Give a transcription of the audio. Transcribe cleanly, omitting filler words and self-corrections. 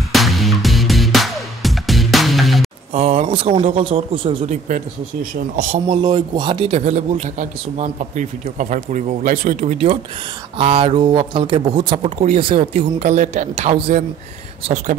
নমস্কাৰ বন্ধুসকল, স্বাগত কৰিছোঁ এক্সটিক পেট এছ'চিয়েশ্যন অসমলৈ। গুৱাহাটীত এভেইলেবল থকা কিছুমান পাপিৰ ভিডিঅ' কাভাৰ কৰিব ওলাইছোঁ এইটো ভিডিঅ'ত। আৰু আপোনালোকে বহুত ছাপোৰ্ট কৰি আছে, অতি সোনকালে 10,000 ছাবস্ক্ৰাইবাৰ।